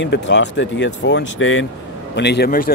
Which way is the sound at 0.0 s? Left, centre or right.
Left.